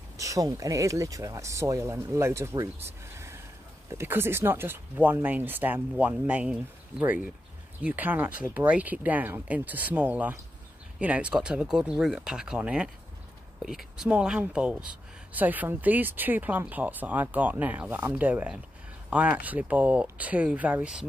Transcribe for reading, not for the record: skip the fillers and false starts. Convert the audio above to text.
chunk, and it is literally like soil and loads of roots. But because it's not just one main stem, one main root, you can actually break it down into smaller, you know, it's got to have a good root pack on it, but you can, smaller handfuls. So from these two plant pots that I've got now that I'm doing, I actually bought two very